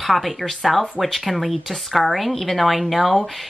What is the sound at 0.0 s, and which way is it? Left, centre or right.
A woman's voice, centre.